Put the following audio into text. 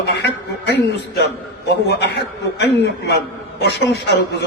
আহাক্কু আন ইউসজাদ ওয়া হুয়া আহাক্কু আন ইউহমাদ, প্রশংসার।